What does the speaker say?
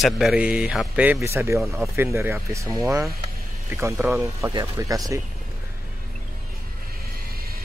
Set dari HP bisa di on offin dari HP semua, dikontrol pakai aplikasi.